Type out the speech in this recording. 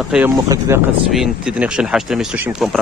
Qa ammu qa kda qa tesbin-t-id niɣ ca n ḥajet, rami s-tucim compra.